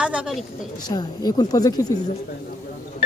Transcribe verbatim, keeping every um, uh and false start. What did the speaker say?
सहा जागा रिक्त आहे. सहा. एकूण पदं किती तिथं?